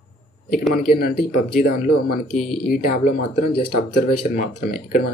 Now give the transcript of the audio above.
ఇక్కడ మనకి ఏంటంటే ఈ పబ్జీ దానిలో మనకి ఈ ట్యాబ్లో మాత్రం జస్ట్ అబ్జర్వేషన్ మాత్రమే. ఇక్కడ మనం.